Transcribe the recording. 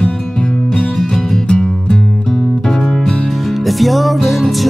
If you're into